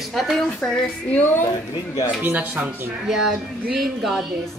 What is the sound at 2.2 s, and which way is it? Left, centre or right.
Speech, right.